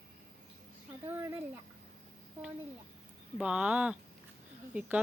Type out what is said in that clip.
അത് ഓണല്ല, ഫോണില്ല. വാ. ഇക്ക.